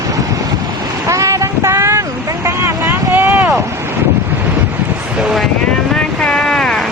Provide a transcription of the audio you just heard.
ไปตั้งตั้งตั้งตั้งอาบน้ำเร็ว สวยงามมากค่ะ